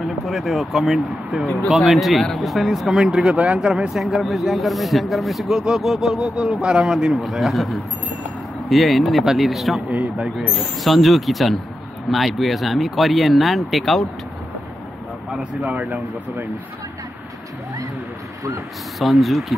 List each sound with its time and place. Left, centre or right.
0.2 s a man's voice: centre
9.8 s speech: right
10.8 s speech: centre
15.3 s speech: right
18.9 s speech: centre